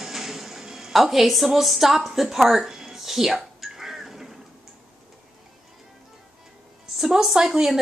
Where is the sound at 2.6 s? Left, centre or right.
Centre.